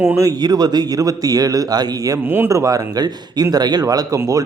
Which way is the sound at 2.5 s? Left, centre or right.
Right.